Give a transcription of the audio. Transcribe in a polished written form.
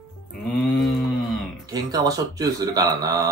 喧嘩はしょっちゅうするからな。